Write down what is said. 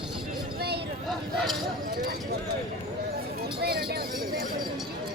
22. 22 21.